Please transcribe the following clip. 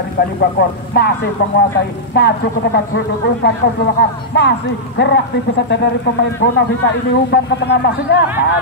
Kalibagor masih menguasai, maju ke depan sudut, umpan ke belakang, masih gerak tipis saja dari pemain Bonavita ini, umpan ke tengah maksudnya.